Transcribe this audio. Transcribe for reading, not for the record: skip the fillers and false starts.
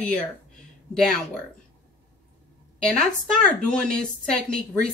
Downward. And I started doing this technique recently.